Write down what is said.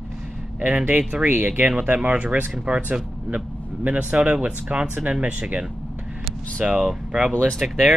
And in day 3, again with that marginal risk in parts of Minnesota, Wisconsin, and Michigan. So, probabilistic there.